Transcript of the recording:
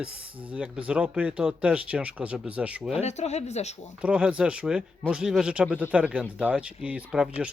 Jakby z ropy to też ciężko, żeby zeszły. Ale trochę by zeszło. Trochę zeszły. Możliwe, że trzeba by detergent dać i sprawdzić.